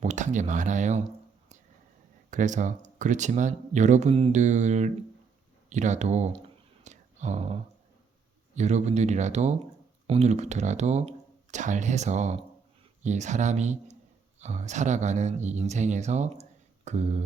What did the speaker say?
못한 게 많아요. 그래서 그렇지만 여러분들이라도 오늘부터라도 잘해서 이 사람이 살아가는 이 인생에서 그